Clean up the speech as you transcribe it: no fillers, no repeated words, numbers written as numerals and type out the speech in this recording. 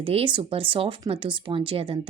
Super soft ಮತ್ತು spongy ಆದಂಥ.